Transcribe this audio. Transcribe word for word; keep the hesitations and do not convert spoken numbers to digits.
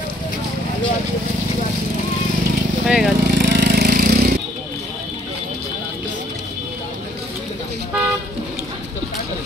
হয়ে গেল।